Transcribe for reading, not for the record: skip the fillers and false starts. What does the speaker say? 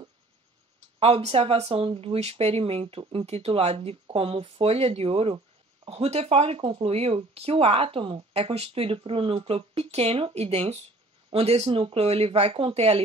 A observação do experimento intitulado como Folha de Ouro, Rutherford concluiu que o átomo é constituído por um núcleo pequeno e denso, onde esse núcleo ele vai conter ali